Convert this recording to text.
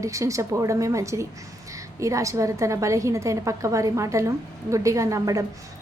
పరీక్షించకపోవడమే మంచిది. ఈ రాశివారు తన బలహీనతైన పక్కవారి మాటలు గుడ్డిగా నమ్మడం.